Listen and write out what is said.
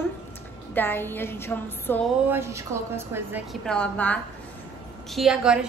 Daí a gente almoçou, a gente colocou as coisas aqui pra lavar, que agora a